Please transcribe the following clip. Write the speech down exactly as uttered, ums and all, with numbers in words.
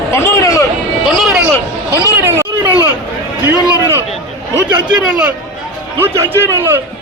തൊണ്ണൂറ് വെള്ള്, തൊണ്ണൂറ് വെള്ള്, തൊണ്ണൂറ് വെള്ള്, തൊണ്ണൂറ് വെള്ള്, ജീവനുള്ള മീന്. നൂറ്റി അഞ്ച് വെള്ള്, നൂറ്റി അഞ്ച് വെള്ള്.